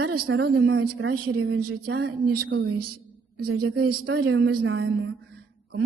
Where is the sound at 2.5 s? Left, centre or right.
Right.